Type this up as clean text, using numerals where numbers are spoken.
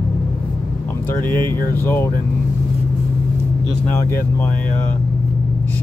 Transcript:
I'm 38 years old and just now getting my